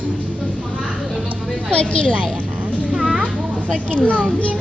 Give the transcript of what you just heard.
เฟิร์สกินอะไรอะคะ คะ เฟิร์สกินอะไร หนูกิน